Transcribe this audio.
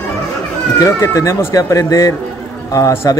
Y creo que tenemos que aprender a saber.